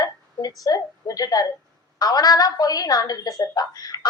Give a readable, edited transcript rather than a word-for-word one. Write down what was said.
பிடிச்சு விட்டுட்டாரு. அவனாதான் போய் நாண்டுகிட்டு செத்தான்.